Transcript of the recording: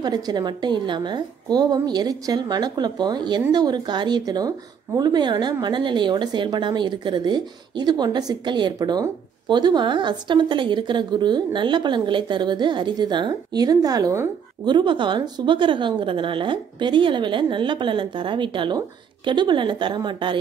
பிரச்சனை மட்டும் இல்லாமல் கோபம், எரிச்சல், மனக்குழப்பம், எந்த ஒரு காரியத்திலும் முழுமையான மனநிலையோடு செயல்படாமல் இருக்கிறது, இது போன்ற சிக்கல் ஏற்படும். பொதுவாக அஷ்டமத்தில் இருக்கிற குரு நல்ல பலன்களை தருவது அரிதுதான். இருந்தாலும் குரு பகவான் சுபகிரகங்கிறதுனால பெரிய அளவில் நல்ல பலனை தராவிட்டாலும் கெடுபலனை தரமாட்டார்.